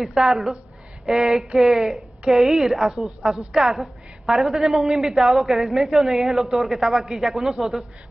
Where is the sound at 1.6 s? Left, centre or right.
Centre.